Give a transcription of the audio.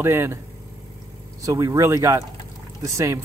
In, so we really got the same.